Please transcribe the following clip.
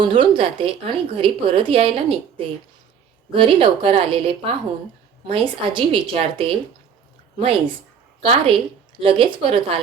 गोंधळून जाते आणि घरी परत यायला निघते. घरी लवकर आलेले पाहून म्हैस आजी विचारते, म्हैस, का रे लगेच परत आला?